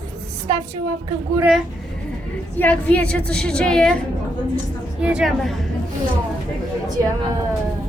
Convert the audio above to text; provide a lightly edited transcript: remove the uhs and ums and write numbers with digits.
Stawcie łapkę w górę. Jak wiecie, co się dzieje, jedziemy. Jedziemy.